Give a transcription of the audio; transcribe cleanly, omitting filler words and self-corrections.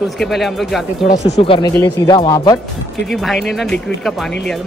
तो उसके पहले हम लोग जाते थोड़ा सुसु करने के लिए सीधा वहाँ पर, क्योंकि भाई ने ना लिक्विड का पानी लिया था।